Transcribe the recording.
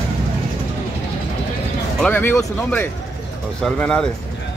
Hola, mi amigo, ¿su nombre? José Almenares.